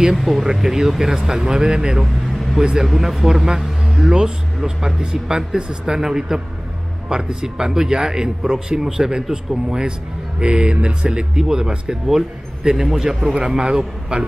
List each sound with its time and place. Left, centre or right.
0.1 s speech: centre
2.8 s a man's voice: centre; by 14.2 s right